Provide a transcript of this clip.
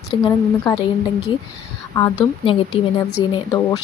ഇങ്ങനെ നിന്ന് കരയുന്നുണ്ടെങ്കിൽ അതും നെഗറ്റീവ് എനർജീനെ, ദോഷ.